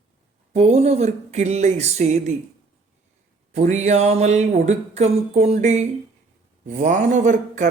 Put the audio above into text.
போனவர்க்கில்லை சேதி. புரியாமல் ஒடுக்கம் கொண்டே வானவர்.